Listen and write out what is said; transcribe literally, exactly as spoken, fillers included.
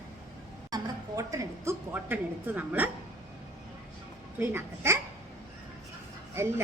നമ്മുടെ കോട്ടൺ എടുത്തു. കോട്ടൺ എടുത്ത് നമ്മൾ ക്ലീൻ ആക്കട്ടെ. എല്ലാം.